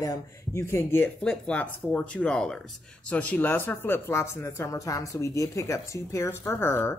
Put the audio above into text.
Them, you can get flip-flops for $2. So she loves her flip-flops in the summertime. So we did pick up two pairs for her.